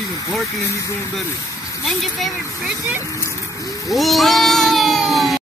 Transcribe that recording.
Even barking and he's doing better. Name your favorite person? Oh!